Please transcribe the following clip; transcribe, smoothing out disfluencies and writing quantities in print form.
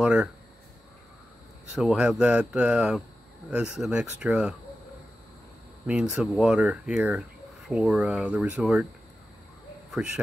Water. So we'll have that as an extra means of water here for the resort for.